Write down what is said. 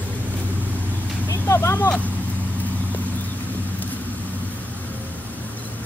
Tito, vamos.